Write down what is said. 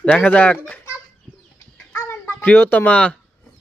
দেখা যাক প্রিয়তমা।